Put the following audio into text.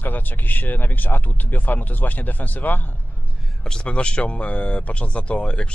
Wskazać jakiś największy atut Biofarmu, to jest właśnie defensywa? Znaczy z pewnością, patrząc na to, jak